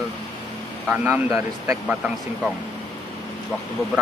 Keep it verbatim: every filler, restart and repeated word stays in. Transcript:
Tanam dari stek batang singkong. Waktu beberapa.